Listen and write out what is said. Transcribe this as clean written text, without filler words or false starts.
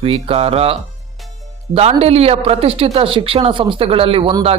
ಸ್ವೀಕಾರ. ದಾಂಡೇಲಿಯ ಪ್ರತಿಷ್ಠಿತ ಶಿಕ್ಷಣ ಸಂಸ್ಥೆಗಳಲ್ಲಿ ಒಂದಾಗಿ.